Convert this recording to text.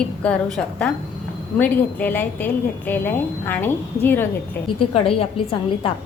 करू शकता. मीठ घेतलेलं आहे, तेल घेतलेलं आहे आणि जिरं घेतले. इथे कढई आपली चांगली ताप.